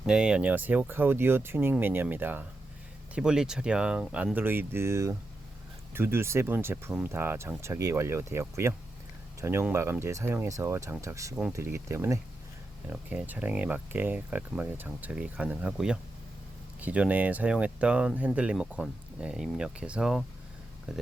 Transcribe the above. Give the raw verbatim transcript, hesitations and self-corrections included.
네, 안녕하세요. 카오디오 튜닝 매니아입니다. 티볼리 차량 안드로이드 두두 세븐 제품 다 장착이 완료되었고요. 전용 마감재 사용해서 장착 시공 드리기 때문에 이렇게 차량에 맞게 깔끔하게 장착이 가능하고요. 기존에 사용했던 핸들 리모컨 네, 입력해서.